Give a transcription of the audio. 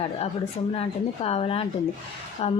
అప్పుడు సుమన అంటుంది పావలా అంటుంది.